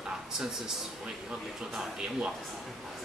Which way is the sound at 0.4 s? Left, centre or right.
Centre.